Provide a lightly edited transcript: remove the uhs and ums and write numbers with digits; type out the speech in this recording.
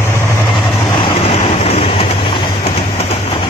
(no speech)